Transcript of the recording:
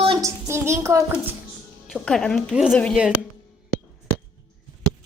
Bildiğin korkunç. Çok karanlık bir oda biliyorum.